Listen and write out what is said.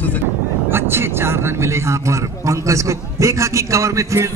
अच्छे 4 रन मिले यहाँ पर। पंकज को देखा कि कवर में फील्ड।